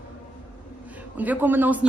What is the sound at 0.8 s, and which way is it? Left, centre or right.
A man's voice, centre.